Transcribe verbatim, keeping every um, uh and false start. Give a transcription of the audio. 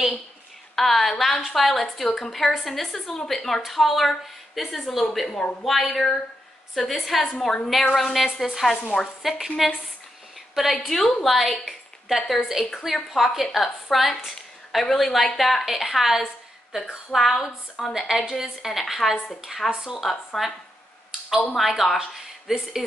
Uh, Loungefly, let's do a comparison. This is a little bit more taller. This is a little bit more wider. So this has more narrowness. This has more thickness. But I do like that there's a clear pocket up front. I really like that. It has the clouds on the edges and it has the castle up front. Oh my gosh, this is